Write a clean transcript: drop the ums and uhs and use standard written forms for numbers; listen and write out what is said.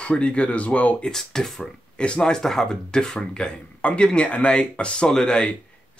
Pretty good as well. It's different. It's nice to have a different game. I'm giving it an 8, a solid 8.